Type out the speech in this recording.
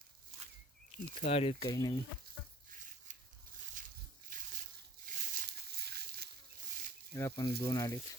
इथं आलेत काही नवीन. याला पण दोन आलेत.